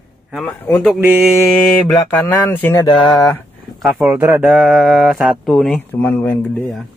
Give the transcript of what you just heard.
Nah, untuk di belah kanan sini ada cup holder, ada satu nih, cuman lumayan gede ya.